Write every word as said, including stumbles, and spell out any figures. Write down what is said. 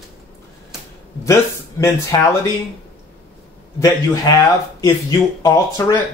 This mentality that you have, if you alter it,